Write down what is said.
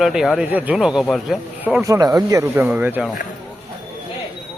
Quality સારી છે, જૂનો કપાસ છે, 1611 રૂપિયામાં વેચાણો.